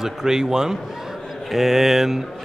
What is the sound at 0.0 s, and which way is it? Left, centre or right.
A man's voice, centre.